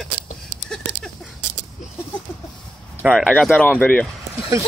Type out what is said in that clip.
All right, I got that on video.